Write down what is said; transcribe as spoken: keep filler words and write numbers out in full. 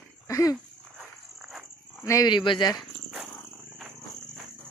નેવરી બજાર.